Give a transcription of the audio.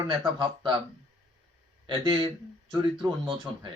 নেতা ভাবতাম, এদের চরিত্র উন্মোচন হয়ে।